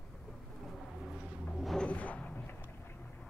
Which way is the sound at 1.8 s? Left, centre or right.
Centre.